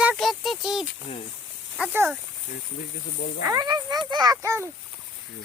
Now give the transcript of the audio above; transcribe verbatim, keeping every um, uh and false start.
কেটেছি। হ্যাঁ। আতো। হ্যাঁ, তুমি কি কিছু বলবা? আমার কাছে।